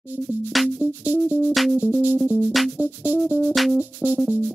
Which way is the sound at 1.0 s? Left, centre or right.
Right.